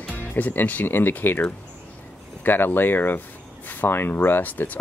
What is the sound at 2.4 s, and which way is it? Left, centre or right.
Speech, left.